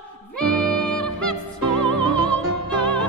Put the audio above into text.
Weer het schone.